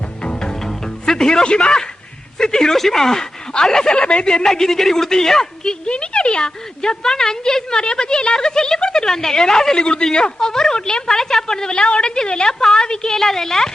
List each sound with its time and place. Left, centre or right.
0.2 s music: left
2.4 s a woman's voice: left
2.7 s a man's voice: centre
3.9 s a woman's voice: left
4.4 s a man's voice: centre
5.8 s a woman's voice: left
7.0 s a woman's voice: centre
9.7 s a woman's voice: left